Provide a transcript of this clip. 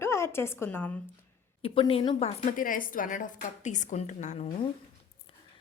Add చేసుకుందాం. ఇప్పుడు నేను బాస్మతి రైస్ 1.5 కప్ తీసుకుంటున్నాను.